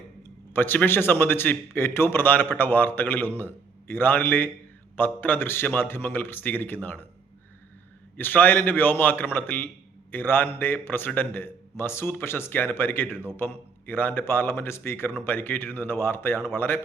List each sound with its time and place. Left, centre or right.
0.2 s a sound: left
0.9 s a man's voice: left
8.1 s a man's voice: left